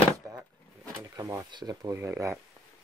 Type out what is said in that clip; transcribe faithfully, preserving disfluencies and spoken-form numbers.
this back, and it's going to come off simply like that.